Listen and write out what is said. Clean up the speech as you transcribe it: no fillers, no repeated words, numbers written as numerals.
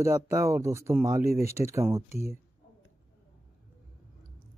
जाता है और दोस्तों माल भी वेस्टेज कम होती है।